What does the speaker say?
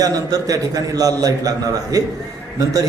त्यानंतर त्या ठिकाणी लाल लाईट लागणार आहे. नंतर.